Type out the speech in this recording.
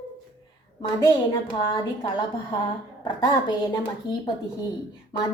മദേന Padhi കളഭഃ പ്രതാപേന മഹീപതിഃ.